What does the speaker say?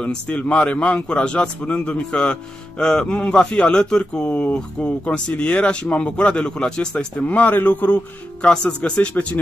În stil mare m-a încurajat spunându-mi că îmi va fi alături cu consilierea și m-am bucurat de lucrul acesta. Este mare lucru ca să-ți găsești pe cineva.